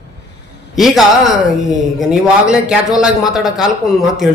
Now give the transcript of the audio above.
ಈಗ ಈಗ ನೀವಾಗಲೇ ಕ್ಯಾಶುವಲ್ ಆಗಿ ಮಾತಾಡೋ ಕಾಲಕ್ಕೆ ಒಂದು ಮಾತು.